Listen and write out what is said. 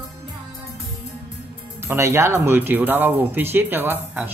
Con này giá là 10 triệu đã bao gồm phí ship nha các bác. Hàng.